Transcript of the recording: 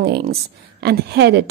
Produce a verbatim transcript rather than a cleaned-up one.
And headed.